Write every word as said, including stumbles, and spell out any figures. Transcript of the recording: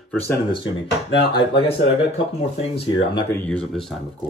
for sending this to me. Now, I, like I said, I've got a couple more things here. I'm not gonna use them this time, of course.